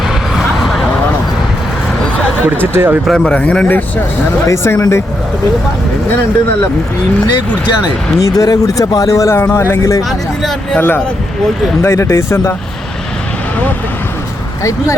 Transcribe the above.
കുടിച്ചിട്ട് അഭിപ്രായം പറയാം. എങ്ങനെയുണ്ട് ടേസ്റ്റ്? എങ്ങനെയുണ്ട്? എങ്ങനെയുണ്ട്? നല്ല പിന്നെ കുടിച്ചാണ്. നീ ഇതുവരെ കുടിച്ച പാല് പോലെ ആണോ അല്ലെങ്കിൽ അല്ല? എന്താ അതിന്റെ ടേസ്റ്റ് എന്താ?